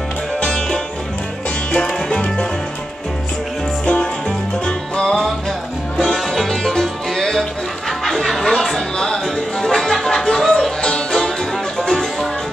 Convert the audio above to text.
On down, yeah, baby, put some lights.